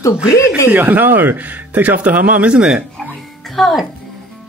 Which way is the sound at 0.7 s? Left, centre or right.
Right.